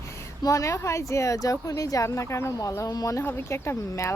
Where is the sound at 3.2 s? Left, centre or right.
Left.